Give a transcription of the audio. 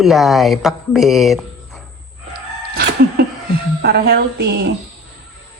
Gulay, pakbet. Para healthy.